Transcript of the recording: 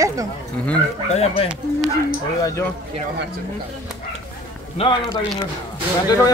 Esto. Está bien, pues. Oiga, yo. Quiero bajarse. No, no, está bien.